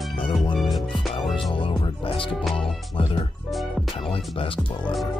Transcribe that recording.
Another one mid with flowers all over it, basketball leather. Kind of like the basketball leather.